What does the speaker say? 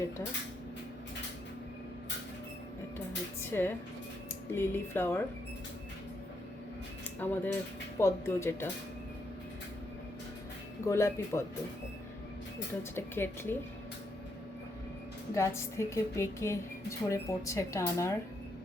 এটা এটা হচ্ছে লিলি ফ্লাওয়ার, আমাদের পদ্ম, যেটা গোলাপি পদ্ম। এটা হচ্ছে একটা কেটলি, গাছ থেকে পেকে ঝরে পড়ছে একটা আনার।